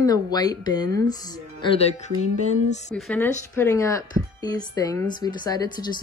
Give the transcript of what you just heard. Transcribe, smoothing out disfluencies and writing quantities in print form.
The white bins, or the cream bins. We finished putting up these things. We decided to just